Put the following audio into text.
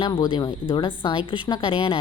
ബോധ്യമായി. ഇതോടെ സായി കൃഷ്ണ കരയാൻ.